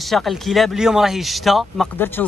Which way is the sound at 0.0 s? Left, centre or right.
Centre.